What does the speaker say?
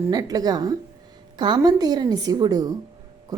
అన్నట్లుగా కామం తీరని శివుడు.